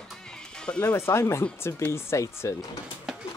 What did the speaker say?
But Lewis, I meant to be Satan.